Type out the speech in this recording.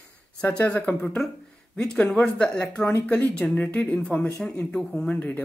Such as a computer, which converts the electronically generated information into human readable.